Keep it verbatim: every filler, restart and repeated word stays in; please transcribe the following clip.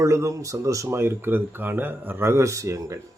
எப்பொழுதும் சந்தோஷமாக இருக்கிறதுக்கான ரகசியங்கள்.